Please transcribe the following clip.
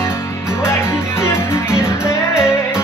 You act as if you can play.